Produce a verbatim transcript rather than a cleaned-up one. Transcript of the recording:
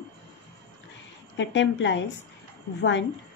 It implies one.